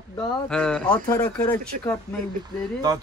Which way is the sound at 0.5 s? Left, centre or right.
Centre.